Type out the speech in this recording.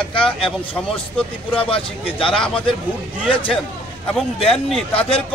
এলাকা এবং সমস্ত ত্রিপুরাবাসীকে যারা আমাদের ভোট দিয়েছেন এবং দেননি তাদের।